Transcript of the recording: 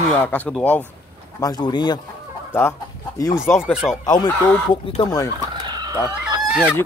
A casca do ovo mais durinha, tá? E os ovos, pessoal, aumentou um pouco de tamanho, tá? Tinha dia.